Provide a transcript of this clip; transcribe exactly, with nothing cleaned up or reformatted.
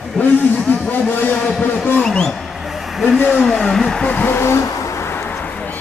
Oui, ils étaient trois derrière le peloton. Eh bien, mais pas trop loin.